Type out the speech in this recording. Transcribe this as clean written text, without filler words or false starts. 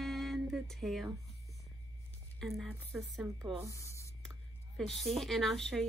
And the tail. And that's the simple fishy. And I'll show you.